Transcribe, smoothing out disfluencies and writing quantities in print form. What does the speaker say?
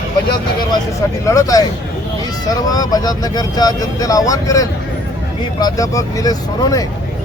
बजाजनगरवासीसाठी लढत आहे. मी सर्व बजाजनगरच्या जनतेला आवाहन करेल, मी प्राध्यापक निलेश सोनवणे.